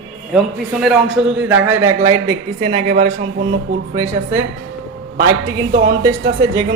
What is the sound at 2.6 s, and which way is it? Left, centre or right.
Speech, right.